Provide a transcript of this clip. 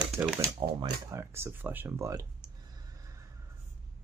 To open all my packs of Flesh and Blood.